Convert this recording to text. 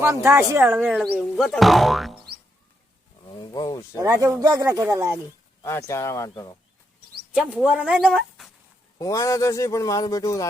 કામ થાશે હળવે હળવે, ઊંઘો તમે. ઊંઘવું છે. રાતે ઉજાગરા કર્યા લાગે. હા, ચારા વાત કરો. ચમ ફુવારા નહીં તમારે? ફુવારા તો છે, પણ મારું બેટું.